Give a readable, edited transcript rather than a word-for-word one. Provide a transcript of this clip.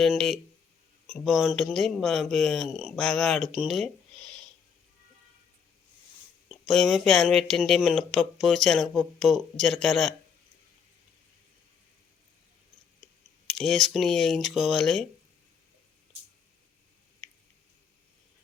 అండి, బాగుంటుంది, బాగా ఆడుతుంది. పొయ్యి మీద ప్యాన్ పెట్టండి. మినపప్పు, శనగపప్పు, జీలకర్ర వేసుకుని వేయించుకోవాలి.